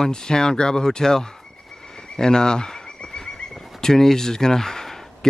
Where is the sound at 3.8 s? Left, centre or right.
Centre.